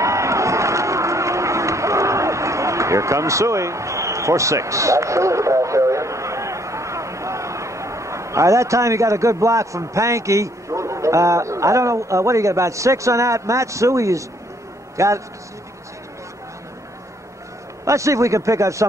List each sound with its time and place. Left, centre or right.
0.0 s crowd: right
15.0 s speech: right
17.8 s speech: right